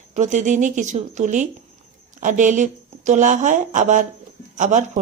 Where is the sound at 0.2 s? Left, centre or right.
Right.